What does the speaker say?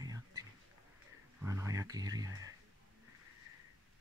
Vanhoja kirjoja.